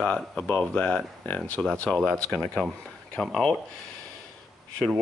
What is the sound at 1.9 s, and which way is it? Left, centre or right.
Speech, centre.